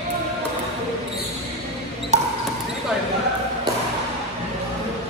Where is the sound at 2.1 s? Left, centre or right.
Right.